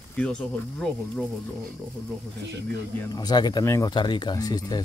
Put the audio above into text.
Y dos ojos rojos, rojos, rojos, rojos, rojos encendidos viendo. O sea que también en Costa Rica existe.